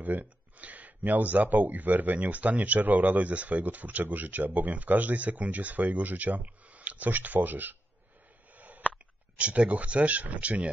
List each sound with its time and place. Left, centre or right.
0.0 s speech: right
7.1 s speech: right
8.5 s a sound: right
8.9 s speech: right